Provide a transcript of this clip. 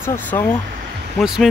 Само му сме.